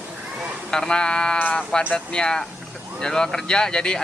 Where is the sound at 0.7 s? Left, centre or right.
Centre.